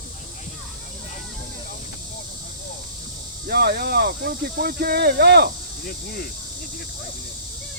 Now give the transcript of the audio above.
야, 야, 골킥, 골킥, 야! 이제 물 이제 네가 다 해주네.